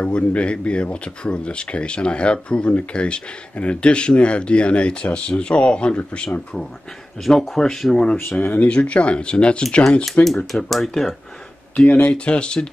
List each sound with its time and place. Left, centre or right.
0.0 s speech: left
8.5 s speech: left
10.2 s speech: centre
11.7 s speech: left